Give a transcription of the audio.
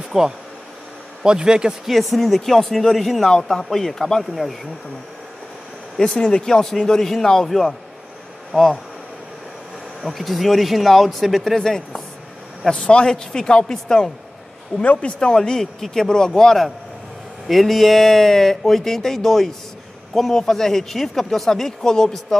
Ó. Pode ver que esse cilindro aqui é um cilindro original, tá? Olha, acabaram com a minha junta, mano. Esse cilindro aqui é um cilindro original, viu, ó. Ó. É um kitzinho original de CB300. É só retificar o pistão. O meu pistão ali, que quebrou agora, ele é 82. Como eu vou fazer a retífica? Porque eu sabia que colou o pistão.